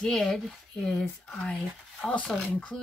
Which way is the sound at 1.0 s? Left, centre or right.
Left.